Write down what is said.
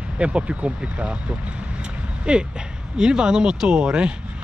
È un po' più complicato. E il vano motore.